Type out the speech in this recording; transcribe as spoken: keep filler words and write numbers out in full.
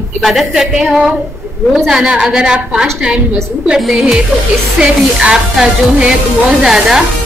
इबादत करते हैं और रोज़ाना अगर आप पांच टाइम वज़ू करते हैं तो इससे भी आपका जो है बहुत ज़्यादा।